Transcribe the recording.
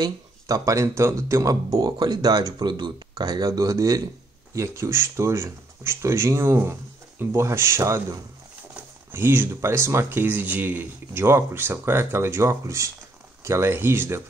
Tá aparentando ter uma boa qualidade o produto. O carregador dele e aqui o estojo. Um estojinho emborrachado, rígido, parece uma case de óculos, sabe qual é aquela de óculos? Que ela é rígida.